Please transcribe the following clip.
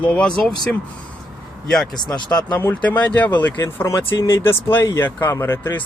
Слова зовсім. Якісна штатна мультимедіа, великий інформаційний дисплей, є камери.